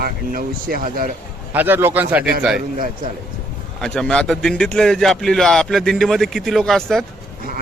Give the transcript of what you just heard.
900, 1000. 1000 लोकांसाठीच आहे. धरून चालायचं. अच्छा, मग आता दिंडीतले जे आपल्या दिंडीमध्ये किती लोक असतात?